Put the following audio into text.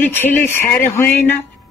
ছেলে স্যার হয় না।